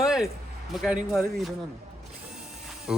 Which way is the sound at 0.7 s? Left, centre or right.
Centre.